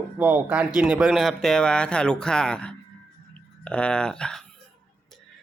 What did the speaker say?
เว้าการกินให้เบิ่งนะครับ แต่ว่าถ้าลูกค้า